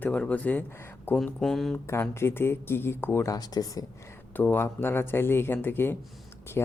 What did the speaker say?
পারবো যে কোন কোন কান্ট্রিতে কি কি কোড আসতেছে। তো আপনারা চাইলে এখান থেকে খেয়াল।